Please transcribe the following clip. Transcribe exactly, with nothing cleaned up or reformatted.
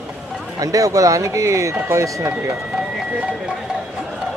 అంటే ఒక దానికి తక్కువ ఇస్తున్నట్టుగా.